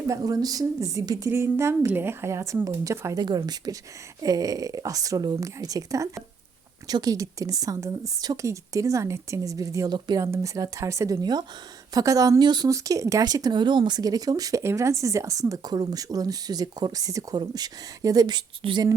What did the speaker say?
Ben Uranüs'ün zibidiliğinden bile hayatım boyunca fayda görmüş bir astroloğum gerçekten. Çok iyi gittiğini sandığınız, çok iyi gittiğini zannettiğiniz bir diyalog bir anda mesela terse dönüyor. Fakat anlıyorsunuz ki gerçekten öyle olması gerekiyormuş ve evren sizi aslında korumuş. Uranüs sizi korumuş. Ya da bir düzenin.